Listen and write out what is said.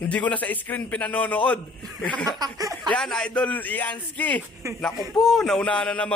Hindi ko na sa screen pinanonood. Yan, Idol Yansky. Naku po, nauna na naman.